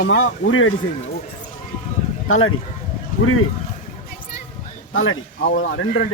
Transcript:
உருவி அடி செய்யுங்க. தலடி, உருவி, தலடி, அவ்வளோதான். ரெண்டு ரெண்டு.